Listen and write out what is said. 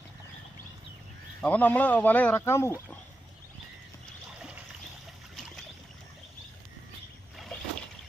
അപ്പം നമ്മൾ വല ഇറക്കാൻ പോവുക.